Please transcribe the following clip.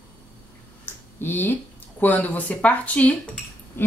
E quando você partir,